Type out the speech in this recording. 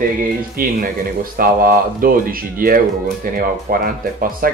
Che il tin, che ne costava 12 di euro, conteneva 40 e passa.